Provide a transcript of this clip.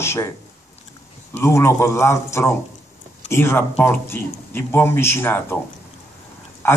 L'uno con l'altro in rapporti di buon vicinato.